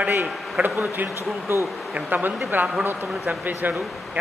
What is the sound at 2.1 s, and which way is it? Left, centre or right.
Speech, right.